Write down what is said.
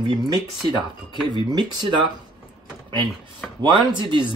We mix it up, okay? We mix it up, and once it is